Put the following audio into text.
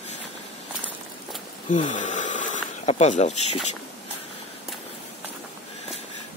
Опоздал чуть-чуть.